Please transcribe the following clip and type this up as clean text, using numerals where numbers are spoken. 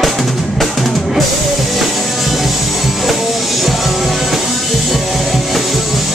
Now we're waiting for the sunrise.